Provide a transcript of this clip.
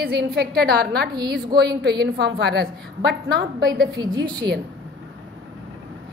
Is infected or not, he is going to inform for us, but not by the physician.